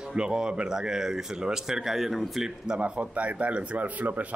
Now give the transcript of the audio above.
Luego es verdad que dices, lo ves cerca ahí en un flip dama J y tal, encima el flop es.